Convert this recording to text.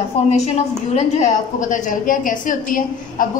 Formation of urine जो है आपको पता चल गया कैसे होती है। अब।